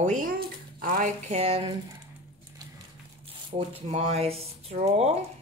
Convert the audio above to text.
I can put my straw.